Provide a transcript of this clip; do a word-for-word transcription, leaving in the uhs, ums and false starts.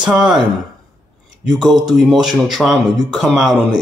Time you go through emotional trauma, you come out on the